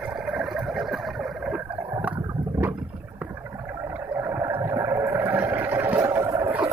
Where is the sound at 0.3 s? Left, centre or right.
Centre.